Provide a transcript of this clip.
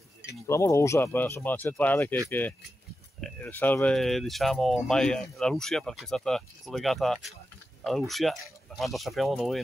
Clamorosa, insomma, una centrale che serve, diciamo, ormai la Russia, perché è stata collegata alla Russia, da quanto sappiamo noi.